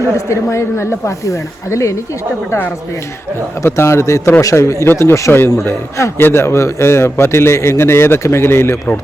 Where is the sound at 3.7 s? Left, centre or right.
Left.